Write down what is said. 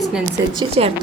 ടേസ്റ്റിനനുസരിച്ച് ചേർത്ത്.